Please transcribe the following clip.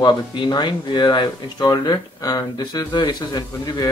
Huawei P9 where I installed it, and this is the Asus Zenfone 3 where